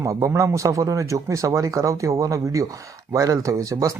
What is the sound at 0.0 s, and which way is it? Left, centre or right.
Speech, right.